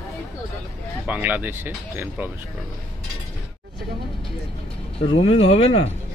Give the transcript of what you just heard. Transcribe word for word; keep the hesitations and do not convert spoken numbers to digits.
বাংলাদেশে ট্রেন প্রবেশ করবে। রোমিং হবে না?